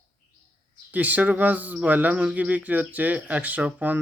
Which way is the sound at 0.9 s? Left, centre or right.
Right.